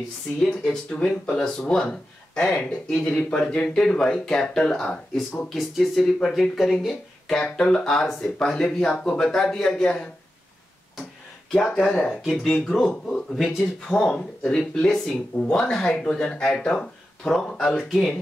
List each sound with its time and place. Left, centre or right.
0.4 s speech: centre
6.5 s speech: centre
11.5 s speech: centre
13.4 s speech: centre
13.8 s speech: centre